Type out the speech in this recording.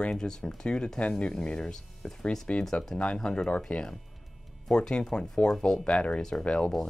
Ranges from 2 to 10 Newton meters with free speeds up to 900 RPM. 14.4 volt batteries are available.